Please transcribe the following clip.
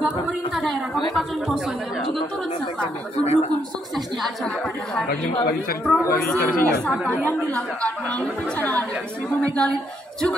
Pemerintah daerah Kabupaten Poso yang juga turut serta mendukung suksesnya acara pada hari ini. Promosi wisata yang dilakukan melalui pencanangan dari 1000 Megalit juga.